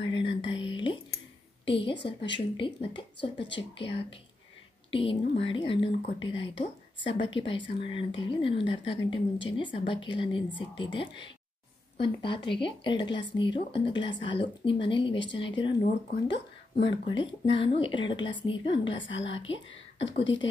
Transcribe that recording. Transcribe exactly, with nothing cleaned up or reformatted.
ಮಾಡೋಣ ಅಂತ ಹೇಳಿ ಟೀಗೆ ಸ್ವಲ್ಪ ಶುಂಠಿ ಮತ್ತು ಸ್ವಲ್ಪ ಚಕ್ಕೆ ಹಾಕಿ ಟೀಯನ್ನು ಮಾಡಿ ಅಣ್ಣನ ಕೊಟ್ಟಿದ್ದಾಯಿತು. ಸಬ್ಬಕ್ಕಿ ಪಾಯಸ ಮಾಡೋಣ ಅಂತೇಳಿ ನಾನು ಒಂದು ಅರ್ಧ ಗಂಟೆ ಮುಂಚೆನೇ ಸಬ್ಬಕ್ಕಿ ಎಲ್ಲ ನೆನೆಸಿಟ್ಟಿದ್ದೆ. ಒಂದು ಪಾತ್ರೆಗೆ ಎರಡು ಗ್ಲಾಸ್ ನೀರು, ಒಂದು ಗ್ಲಾಸ್ ಹಾಲು. ನಿಮ್ಮ ಮನೇಲಿ ನೀವು ಎಷ್ಟು ಜನ ಇದ್ದೀರೋ ನೋಡಿಕೊಂಡು ಮಾಡ್ಕೊಳ್ಳಿ. ನಾನು ಎರಡು ಗ್ಲಾಸ್ ನೀರಿಗೆ ಒಂದು ಗ್ಲಾಸ್ ಹಾಲು ಹಾಕಿ ಅದು ಕುದೀತಾ.